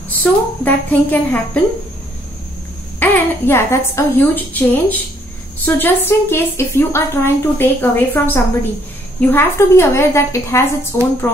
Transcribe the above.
So that thing can happen. And yeah, that's a huge change. So just in case if you are trying to take away from somebody, you have to be aware that it has its own pros.